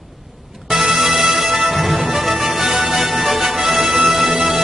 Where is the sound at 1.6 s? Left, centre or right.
Centre.